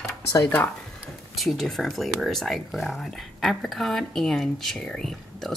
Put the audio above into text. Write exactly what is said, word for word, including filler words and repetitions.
So I got two different flavors. I got apricot and cherry. Those.